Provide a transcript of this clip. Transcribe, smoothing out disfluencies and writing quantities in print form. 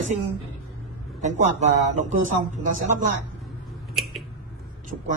Sinh cánh quạt và động cơ xong, chúng ta sẽ lắp lại trục quay.